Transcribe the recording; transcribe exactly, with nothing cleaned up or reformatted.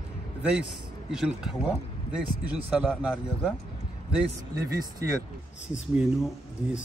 دايس يجن القهوة، دايس يجن صاله نار رياضة، دايس les vestiaires. سيسمينو. ديس.